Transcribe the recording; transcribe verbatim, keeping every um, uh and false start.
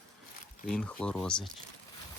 Він хлорозить.